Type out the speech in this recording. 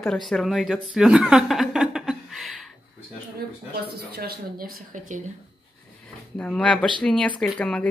Все равно идет слюна. Вкусняшка, вкусняшка. После вчерашнего дня все хотели. Да, мы обошли несколько магазинов.